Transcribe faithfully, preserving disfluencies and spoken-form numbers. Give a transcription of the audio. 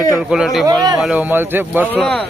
Quality માલ માલ એવો માલ છે. બસો.